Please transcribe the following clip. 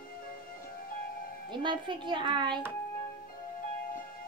It might prick your eye.